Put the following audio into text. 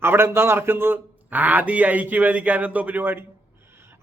അവിടെ എന്താ നടക്കുന്നത്? ആദ്യം ഐക്യവേദിക്കാരെന്തോ പരിപാടി.